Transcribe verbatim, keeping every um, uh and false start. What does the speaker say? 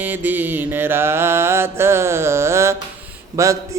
दिन रात. भक्ती.